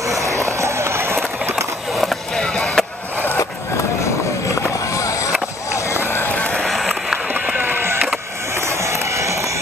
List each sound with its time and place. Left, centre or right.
0.2 s run: right
2.0 s skateboard: centre
4.9 s skateboard: left
6.0 s music: left
6.3 s music: centre
6.6 s a sound: centre
7.3 s run: right
8.6 s a sound: right